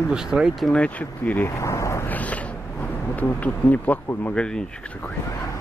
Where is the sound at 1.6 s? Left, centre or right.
Left.